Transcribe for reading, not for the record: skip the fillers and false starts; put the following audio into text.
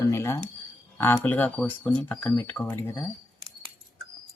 ఇలా ఆకులుగా కోసుకుని పక్కన పెట్టుకోవాలి కదా.